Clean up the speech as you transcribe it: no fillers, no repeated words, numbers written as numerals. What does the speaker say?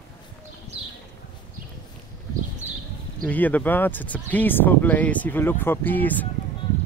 You hear the birds, it's a peaceful place if you look for peace.